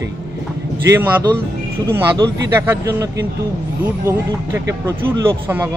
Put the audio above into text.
যে মাদল, শুধু মাদলটি দেখার জন্য কিন্তু বহু দূর থেকে প্রচুর লোক সমাগম।